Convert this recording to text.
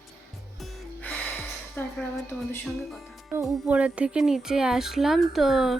তারপর আবার তোমাদের সঙ্গে কথা। তো উপরের থেকে নিচে আসলাম, তো।